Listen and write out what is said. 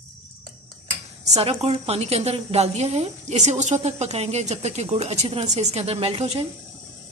सारा गुड़ पानी के अंदर डाल दिया है। इसे उस वक्त तक पकाएंगे जब तक कि गुड़ अच्छी तरह से इसके अंदर मेल्ट हो जाए।